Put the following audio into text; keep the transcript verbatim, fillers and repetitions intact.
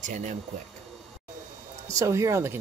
ten M Quick. So here on the